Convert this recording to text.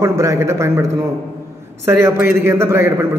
Open ப்ராக்கெட்டை பயன்படுத்தணும். சரி, அப்போ இதுக்கு எந்த ப்ராக்கெட் பயன்படுத்தணும்?